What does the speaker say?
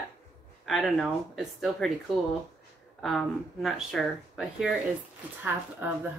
I don't know. It's still pretty cool. Not sure. But here is the top of the